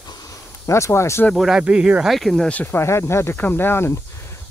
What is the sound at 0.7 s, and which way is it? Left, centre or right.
Speech, left.